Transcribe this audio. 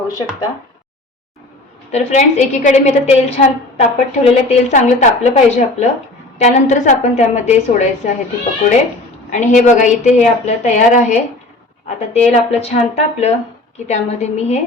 पाहू शकता. तर फ्रेंड्स, एकीकडे मी आता तेल छान तापत ठेवलेलं आहे. तेल चांगलं तापलं पाहिजे आपलं, त्यानंतरच आपण त्यामध्ये सोडायचं आहे ते पकोडे. आणि हे बघा, इथे हे आपलं तयार आहे. आता तेल आपलं छान तापलं की त्यामध्ये मी हे